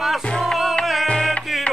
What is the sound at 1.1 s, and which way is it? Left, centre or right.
Music, left.